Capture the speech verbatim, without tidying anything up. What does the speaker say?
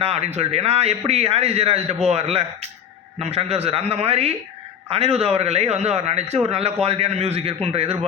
அப்படின்னு சொல்லிட்டு. ஏன்னா எப்படி ஹாரிஸ் ஜெயராஜ்கிட்ட போவார்ல நம்ம சங்கர் சார், அந்த மாதிரி அனிருத் அவர்களை வந்து அவர் நினச்சி ஒரு நல்ல குவாலிட்டியான மியூசிக் இருக்குன்ற எதிர்பார்ப்பு.